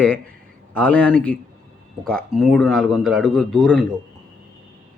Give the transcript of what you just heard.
ఆలయానికి ఒక 300-400 అడుగుల దూరంలో.